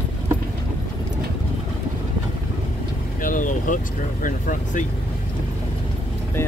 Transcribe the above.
Got a little huckster up here in the front seat.